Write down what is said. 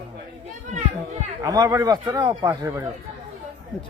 আমার বাড়ি বাচ্চা না, আমার পাশের বাড়ি বাচ্চা। আচ্ছা।